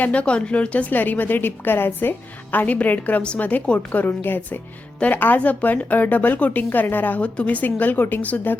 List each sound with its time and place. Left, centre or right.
0.0 s a woman's voice: left